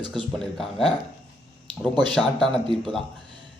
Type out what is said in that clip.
Discuss பண்ணியிருக்காங்க. ரொம்ப ஷார்ட்டான தீர்ப்பு தான்.